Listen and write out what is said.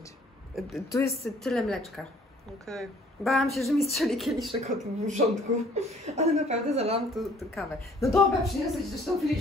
Tu jest tyle mleczka. Okej. Bałam się, że mi strzeli kieliszek od wrzątku, ale naprawdę zalałam tu kawę. No dobra, przyniosę ci zresztą.